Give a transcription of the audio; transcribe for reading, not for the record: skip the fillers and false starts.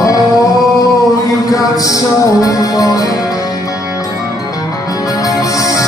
Oh, you got so much.